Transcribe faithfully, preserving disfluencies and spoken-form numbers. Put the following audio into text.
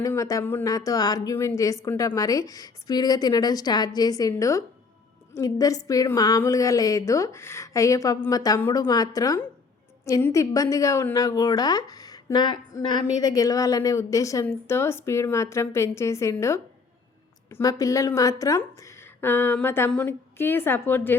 మా తమ్ముడు నాతో ఆర్గ్యుమెంట్ చేసుకుంటా మరి స్పీడ్గా తినడం స్టార్ట్ చేసిండు. ఇద్దరు స్పీడ్ మామూలుగా లేదు. అయ్యో పాపం, మా తమ్ముడు మాత్రం ఎంత ఇబ్బందిగా ఉన్నా కూడా నా నా మీద గెలవాలనే ఉద్దేశంతో స్పీడ్ మాత్రం పెంచేసిండు. మా పిల్లలు మాత్రం మా తమ్మునికి సపోర్ట్.